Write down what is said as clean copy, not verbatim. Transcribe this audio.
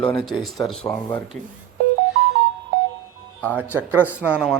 చేయిస్తారు స్వామివారికి. ఆ చక్రస్నానం.